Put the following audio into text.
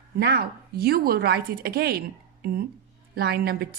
Now you will write it again in line number